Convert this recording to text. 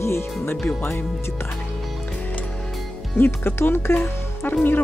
Ей набиваем детали. Нитка тонкая, армированная.